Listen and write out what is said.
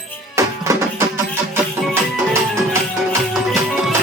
(no speech)